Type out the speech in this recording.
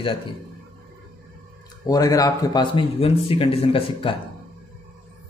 जाती है। और अगर आपके पास में यूएनसी कंडीशन का सिक्का है।